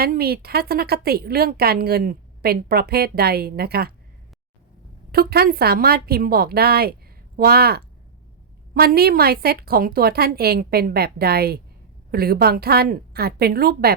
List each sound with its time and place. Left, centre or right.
0.0 s a woman's voice: right
5.1 s a woman's voice: right